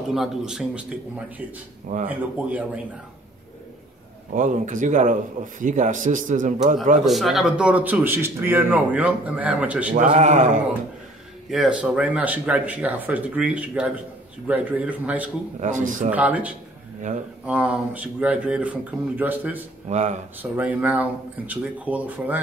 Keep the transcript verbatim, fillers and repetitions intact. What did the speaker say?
Do not do the same mistake with my kids. Wow. And look where we are right now. All of them, because you got a, you got sisters and bro- brothers. I got, a, I got a daughter too. She's three and oh, you know, in the amateur. She doesn't do it no more. Yeah, so right now she graduated. She got her first degree. She graduated. She graduated from high school. I mean, That's what's up. from college. Yep. Um, she graduated from criminal justice. Wow. So right now, until they call her for that.